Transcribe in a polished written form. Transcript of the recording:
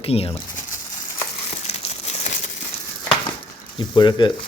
കുക്കിങ്ങാണ്. ഇപ്പോഴൊക്കെ.